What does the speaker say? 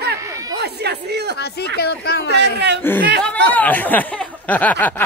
Así quedó cama. No veo.